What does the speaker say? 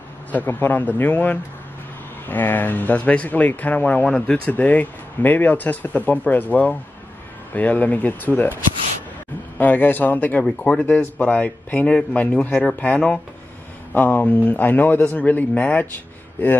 so I can put on the new one. And that's basically kind of what I want to do today. Maybe I'll test fit the bumper as well. But yeah, let me get to that. Alright guys, so I don't think I recorded this, but I painted my new header panel. I know it doesn't really match.